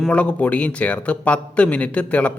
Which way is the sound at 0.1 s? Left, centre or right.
Left.